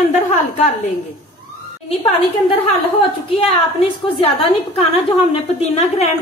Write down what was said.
अंदर हल कर लेंगे। चीनी पानी के अंदर हल हो चुकी है। आपने इसको ज्यादा नहीं पकाना। जो हमने पुदीना ग्राइंड।